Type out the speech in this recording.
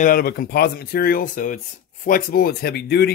Made out of a composite material, so it's flexible, it's heavy duty.